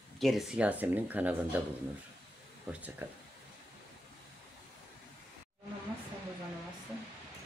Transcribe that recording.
Gerisi Yasemin'in kanalında bulunur. Hoşçakalın. Uzanamaz, sen de uzanamazsın.